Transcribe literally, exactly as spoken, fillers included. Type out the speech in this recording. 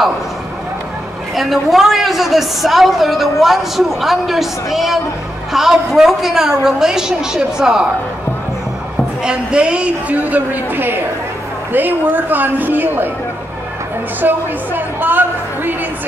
And the warriors of the South are the ones who understand how broken our relationships are. And they do the repair. They work on healing. And so we send love, greetings,